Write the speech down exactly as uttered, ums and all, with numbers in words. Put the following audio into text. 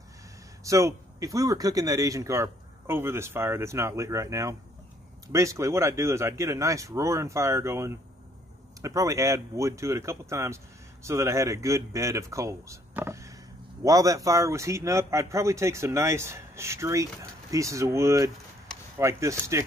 So if we were cooking that Asian carp over this fire that's not lit right now, basically what I'd do is I'd get a nice roaring fire going. I'd probably add wood to it a couple times so that I had a good bed of coals. While that fire was heating up, I'd probably take some nice straight pieces of wood like this stick.